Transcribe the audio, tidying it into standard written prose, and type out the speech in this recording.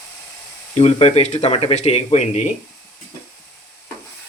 ఈ ఉల్లిపాయ పేస్ట్, టమాటా పేస్ట్ వేగిపోయింది.